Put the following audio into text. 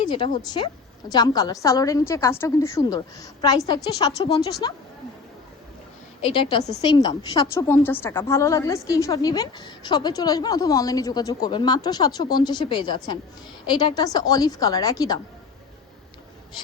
যেটা হচ্ছে জাম কালার, সালোয়ারের নিচে কাজটাও কিন্তু সুন্দর। প্রাইস থাকছে 750 না? এটা একটা আছে সেম দাম 750 টাকা। ভালো লাগলে স্ক্রিনশট নেবেন, শপে চলে আসবেন অথবা অনলাইনে যোগাযোগ করবেন। মাত্র 750-এ পেয়ে যাচ্ছেন। এটা একটা আছে অলিভ কালার, একই দাম।